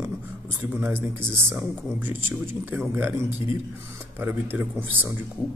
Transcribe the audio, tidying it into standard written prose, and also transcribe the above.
Os tribunais da Inquisição, com o objetivo de interrogar e inquirir para obter a confissão de culpa.